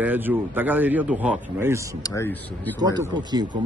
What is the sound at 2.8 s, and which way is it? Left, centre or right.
Speech, centre.